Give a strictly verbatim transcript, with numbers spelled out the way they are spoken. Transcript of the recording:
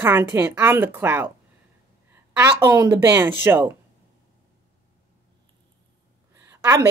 Content. I'm the clout. I own the band show. I make.